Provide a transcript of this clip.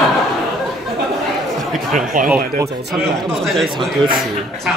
一个人缓缓的走出来，他们在查歌词。